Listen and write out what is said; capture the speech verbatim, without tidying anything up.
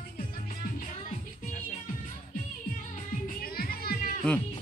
हम्म।